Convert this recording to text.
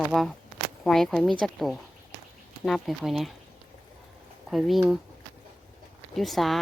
บอกว่าหอยข่อยมีจักตัว นับให้ข่อยแหน่ ข่อยวิ่ง อยู่สา